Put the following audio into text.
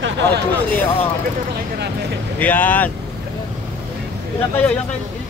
Oh, Bruce Lee, oo. Yan. Ilan kayo? Ilan kayo?